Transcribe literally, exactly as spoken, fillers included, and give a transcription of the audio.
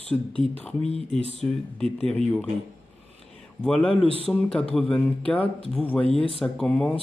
Se détruire et se détériorer. Voilà le psaume quatre-vingt-quatre, vous voyez, ça commence.